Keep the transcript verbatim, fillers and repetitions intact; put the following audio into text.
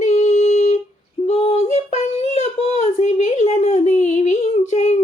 భోగి పండ్లు పోసి వీళ్ళను దీవించండి.